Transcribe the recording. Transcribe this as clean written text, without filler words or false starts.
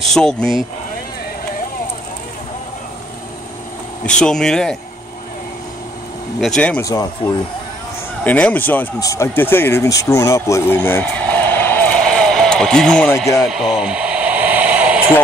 Sold me that. That's Amazon for you. And Amazon's been, I tell you, they've been screwing up lately, man. Like even when I got 12.